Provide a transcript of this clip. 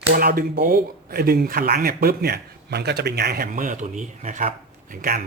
พอเราดึงโบว์ดึงคันลังเนี่ยปุ๊บเนี่ยมันก็จะเป็นง้าง hammer ตัวนี้นะครับเหมือนกัน